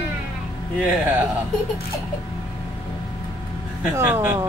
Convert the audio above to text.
Yeah. Oh.